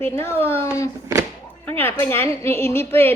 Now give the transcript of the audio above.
പിന്നെ അങ്ങനെ അപ്പം ഞാൻ ഇനിയിപ്പോൾ.